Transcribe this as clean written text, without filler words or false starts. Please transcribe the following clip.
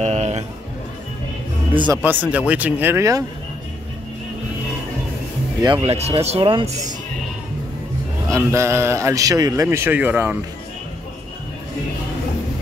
This is a passenger waiting area. We have like restaurants, and I'll show you. Let me show you around.